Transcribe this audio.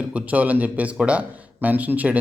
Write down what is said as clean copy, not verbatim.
కూర్చోవాలని చెప్పేసి కూడా మెన్షన్ చేయడం.